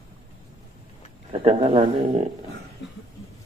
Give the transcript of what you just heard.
Kadang kala.